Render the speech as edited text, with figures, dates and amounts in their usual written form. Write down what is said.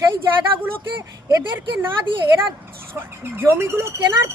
সেই জায়গাগুলোকে এদেরকে না দিয়ে এরা জমিগুলো কেনার।